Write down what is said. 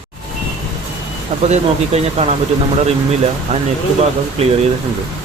അപ്പോൾ അത് നോക്കിക്കഴിഞ്ഞാൽ കാണാൻ പറ്റും, നമ്മുടെ റിമ്മിൽ ആ നെക്ക് ഭാഗം ക്ലിയർ ചെയ്തിട്ടുണ്ട്.